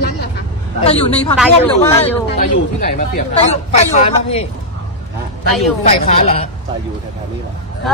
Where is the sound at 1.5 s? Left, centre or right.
Centre.